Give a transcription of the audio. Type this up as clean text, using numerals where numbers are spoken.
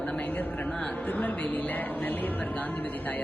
நம்ம எங்க இருக்கிறோன்னா திருநெல்வேலியில நெல்லையப்பர் காந்திமதி தாயார்.